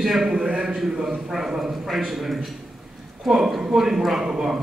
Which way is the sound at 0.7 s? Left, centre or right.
Centre.